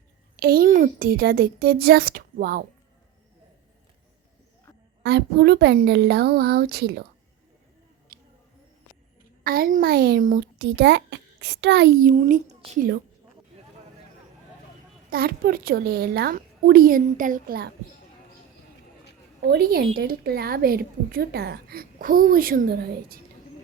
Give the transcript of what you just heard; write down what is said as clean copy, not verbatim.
এই মূর্তিটা দেখতে জাস্ট ওয়াও। আর পুরো প্যান্ডেলটাও ওয়াও ছিল। আর মায়ের মূর্তিটা এক্সট্রা ইউনিক ছিল। তারপর চলে এলাম ওরিয়েন্টাল ক্লাবে। ওরিয়েন্টাল ক্লাবের পুজোটা খুবই সুন্দর হয়েছিল।